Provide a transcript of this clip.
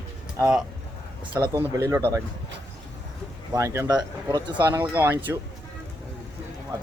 ആ സ്ഥലത്തുനിന്ന് വെളിയിലോട്ട് ഇറങ്ങി വാങ്ങിക്കേണ്ട കുറച്ച് സാധനങ്ങളൊക്കെ വാങ്ങിച്ചു.